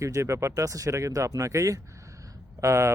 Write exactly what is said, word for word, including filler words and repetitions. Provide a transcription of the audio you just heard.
যে ব্যাপারটা আছে সেটা কিন্তু আপনাকেই।